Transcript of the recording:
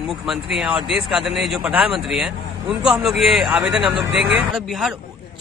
मुख्यमंत्री हैं और देश का आदरणीय जो प्रधानमंत्री हैं, उनको हम लोग ये आवेदन हम लोग देंगे। और बिहार।